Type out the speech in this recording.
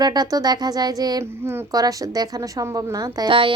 পুরোটা তো দেখা যায় যে করা দেখানো সম্ভব না, তাই।